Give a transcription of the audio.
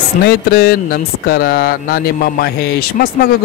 ಸ್ನೇಹಿತರೆ ನಮಸ್ಕಾರ, ನಾನು ನಿಮ್ಮ ಮಹೇಶ್ ಮಸ್ತ್ ಮಗ.